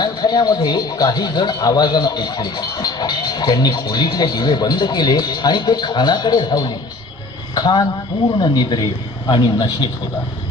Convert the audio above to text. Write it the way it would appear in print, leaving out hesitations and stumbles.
कारखान्यामध्ये काही जण आवाजानं उठले. त्यांनी खोलीतले दिवे बंद केले आणि ते खानाकडे धावले. खान पूर्ण निद्रेत आणि नशेत होता.